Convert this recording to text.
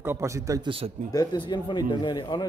Kapasiteit te sit nie. Dit is een van die dinge en die ander.